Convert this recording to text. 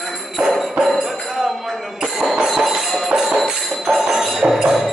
बता मन।